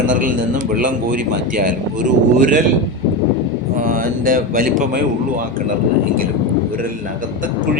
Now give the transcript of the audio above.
കിണറിൽ നിന്നും വെള്ളം കോരി മാറ്റിയാലും ഒരു ഉരൽ ന്റെ വലിപ്പമേ ഉള്ളൂ ആ കിണറിന്. എങ്കിലും ഉരലിനകത്തെ കുഴി.